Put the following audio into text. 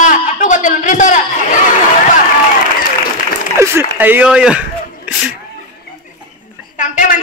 ಅಟ್ಟು ಗೊತ್ತಿಲ್ಲನ್ರಿ sir. ಅಯ್ಯೋ ಅಯ್ಯೋ. ತಮಟೆ.